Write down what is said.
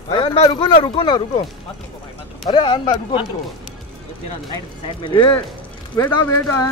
अयान भाई रुको ना, रुको ना, रुको। अरे अयान भाई रुको रुको। तेरा लाइट साइड में ये वेट आ, वेट।